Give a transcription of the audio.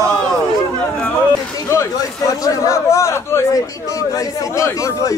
72, pode chamar agora. 72, 72.